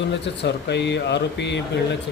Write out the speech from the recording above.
Sir, काही आरोपी मिळण्याचे?